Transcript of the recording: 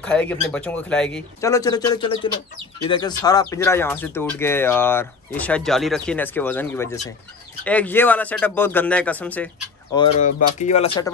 खाएगी, अपने बच्चों को खिलाएगी। चलो चलो चलो चलो चलो। ये देखें सारा पिंजरा यहाँ से टूट गया यार, ये शायद जाली रखी है ना इसके वजन की वजह से। एक ये वाला सेटअप बहुत गंदा है कसम से, और बाकी ये वाला सेटअप।